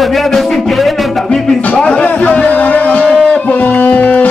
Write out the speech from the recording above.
Podría decir que él es David Bisbal. A ver, a ver, a ver, a ver.